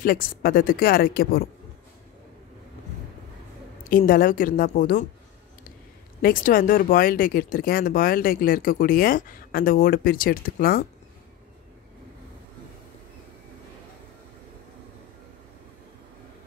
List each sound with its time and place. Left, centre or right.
0.0 s speech: left
3.8 s speech: left
6.2 s speech: left